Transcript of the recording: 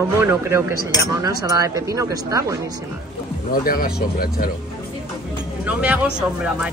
Mono creo que se llama, una ensalada de pepino que está buenísima. No te hagas sombra, Charo. No me hago sombra, María.